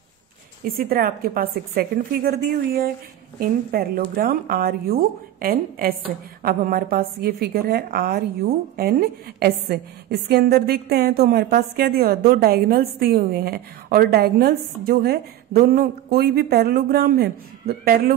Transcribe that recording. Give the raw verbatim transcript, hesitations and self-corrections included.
इसी तरह आपके पास एक सेकंड फिगर दी हुई है in parallelogram R U N S. अब हमारे पास ये फिगर है are U N S. इसके अंदर देखते हैं तो हमारे पास क्या दिया हुआ, दो डायगोनल्स दिए हुए हैं और डायगोनल्स जो है दोनों कोई भी पैरेललोग्राम है, पैरेललो।